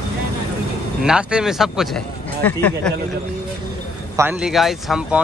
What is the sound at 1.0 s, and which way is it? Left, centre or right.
Speech, centre.